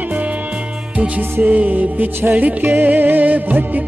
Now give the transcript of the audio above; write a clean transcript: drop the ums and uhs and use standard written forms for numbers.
तुझसे बिछड़ के भटक।